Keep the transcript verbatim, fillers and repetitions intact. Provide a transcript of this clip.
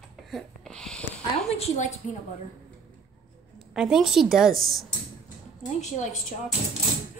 I don't think she likes peanut butter. I think she does. I think she likes chocolate.